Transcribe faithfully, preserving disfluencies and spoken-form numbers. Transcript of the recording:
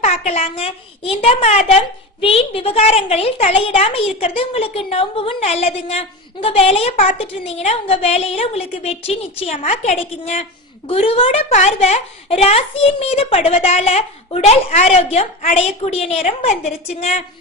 பார்க்கலாங்க. இந்த மாதம் வீண் விவகாரங்களில் தலையிடாம இருக்கிறது உங்களுக்கு ரொம்பவும் நல்லதுங்க. உங்க வேலையை பார்த்துட்டு இருந்தீங்கன்னா உங்க வேலையில உங்களுக்கு வெற்றி நிச்சயமா கிடைக்குங்க. குருவோட பார்வை ராசியின் மீது படுவதால உடல் ஆரோக்கியம் அடையக்கூடிய நேரம் வந்துருச்சுங்க.